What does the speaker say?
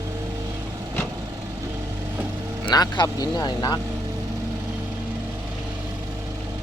หนักครับดินเนี่ยหนัก